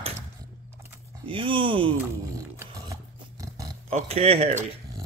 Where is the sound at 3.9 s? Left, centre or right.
Right.